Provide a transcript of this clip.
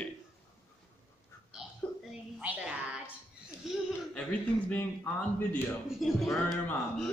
Sráč. Everything's being on video for your mom.